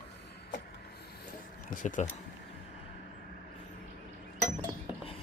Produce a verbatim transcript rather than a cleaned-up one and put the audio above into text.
Kasi ito.